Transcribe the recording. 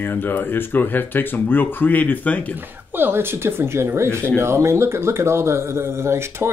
And it's going to have to take some real creative thinking. Well, it's a different generation now. I mean, look at all the nice toys.